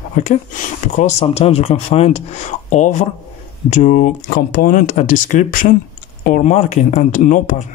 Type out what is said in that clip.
Okay, because sometimes you can find over the component a description or marking and no part.